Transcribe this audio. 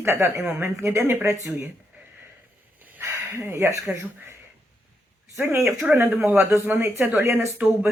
На даний момент ніде не працює. Я ж кажу, сьогодні я вчора не домогла дозвонитися до Лени Стовби.